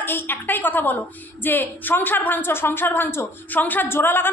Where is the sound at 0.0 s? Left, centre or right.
Left.